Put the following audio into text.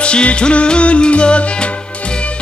없이 주는 것.